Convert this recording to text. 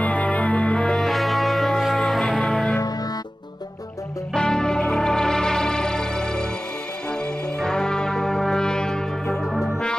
(no speech)